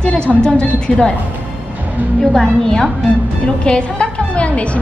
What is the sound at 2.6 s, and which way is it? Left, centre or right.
Speech, centre.